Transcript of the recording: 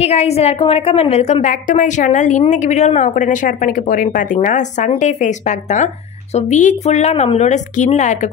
Hey guys, எல்லாருக்கும் வணக்கம் and welcome back to my channel. இன்றைக்கி வீடியோவில் நான் கூட என்ன ஷேர் பண்ணிக்க போகிறேன்னு பார்த்தீங்கன்னா Sunday face pack தான். ஸோ வீக் ஃபுல்லாக நம்மளோட ஸ்கின்ல இருக்க.